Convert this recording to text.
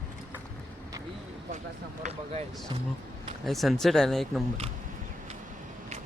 बघा, समोर बघायला. समोर काही सनसेट आहे ना, एक नंबर.